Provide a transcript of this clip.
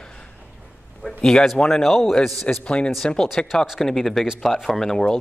You guys want to know, as plain and simple, TikTok's going to be the biggest platform in the world.